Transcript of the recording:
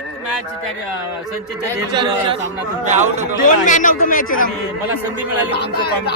Match संचेच्या सामना तुमचा. दोन man of the match. आणि मला संधी मिळाली तुमचं.